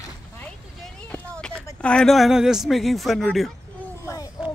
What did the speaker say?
I know, just making fun video.